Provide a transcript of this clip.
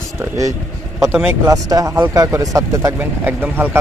তো এই প্রথমে ক্লাচটা হালকা করে ছাড়তে থাকবেন, একদম হালকা।